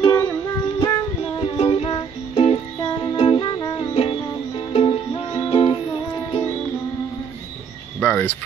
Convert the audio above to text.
That is